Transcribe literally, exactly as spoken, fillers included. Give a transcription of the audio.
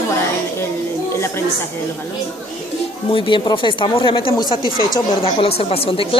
Mejorar el, el, el aprendizaje de los alumnos. Muy bien, profe, estamos realmente muy satisfechos, ¿verdad?, con la observación de clase.